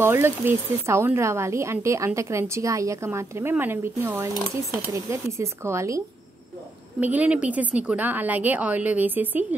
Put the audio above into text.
బౌల్లోకి వేస్తే సౌండ్ రావాలి, అంటే అంత క్రంచీగా అయ్యాక మాత్రమే మనం వీటిని ఆయిల్ నుంచి సెపరేట్గా తీసేసుకోవాలి. మిగిలిన పీసెస్ని కూడా అలాగే ఆయిల్లో వేసేసి.